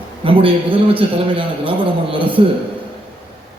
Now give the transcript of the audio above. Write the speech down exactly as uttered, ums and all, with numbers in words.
நம்முடைய முதலமைச்சர் தலைமையிலான திராவிட மாடல் அரசு.